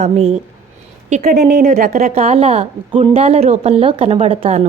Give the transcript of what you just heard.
ఇక్కడ నేను రకరకాల గుండాల రూపంలో కనబడతాను.